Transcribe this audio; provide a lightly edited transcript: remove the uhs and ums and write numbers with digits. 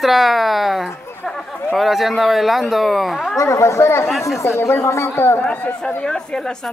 Ahora sí anda bailando. Bueno, pues ahora sí se llegó el momento. Gracias a Dios y a la.